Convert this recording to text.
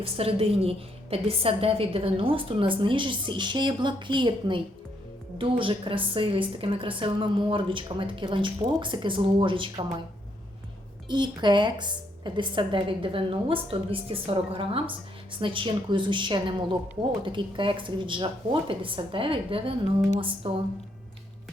Всередині 59,90 на знижечці і ще є блакитний. Дуже красивий, з такими красивими мордочками, такі ланчбоксики з ложечками. І кекс 59,90, 240 грам з начинкою згущене молоко. Отакий кекс від Жако 59,90.